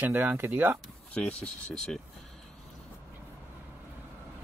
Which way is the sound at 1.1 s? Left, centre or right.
Centre.